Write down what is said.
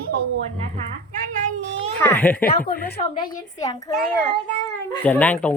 ปูนนะคะ ค่ะ แล้วคุณผู้ชมได้ยินเสียงคือ จะนั่งตรง